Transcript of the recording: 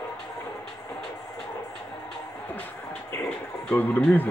Goes with the music.